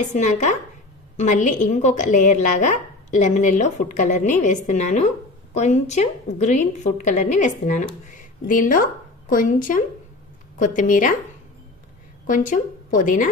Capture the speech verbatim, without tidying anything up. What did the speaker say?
వేసినాక మళ్ళీ ఇంకొక లేయర్ లాగా lemon yellow food కలర్ని వేస్తున్నాను. కొంచెం గ్రీన్ ఫుడ్ కలర్ని వేస్తున్నాను. దీనిలో కొంచెం కొత్తిమీర, కొంచెం పుదీనా.